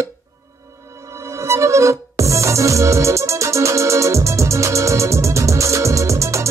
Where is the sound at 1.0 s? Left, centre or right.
Right.